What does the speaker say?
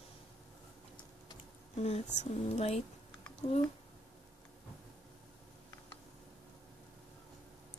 I'm gonna add some light blue.